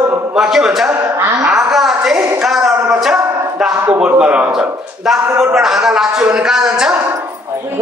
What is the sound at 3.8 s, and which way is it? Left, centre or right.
A man's voice, centre.